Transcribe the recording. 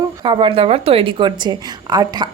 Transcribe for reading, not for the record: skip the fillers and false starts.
খাবার দাবার তৈরি করছে। আর।